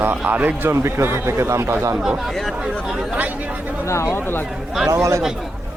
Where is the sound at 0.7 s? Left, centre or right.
Right.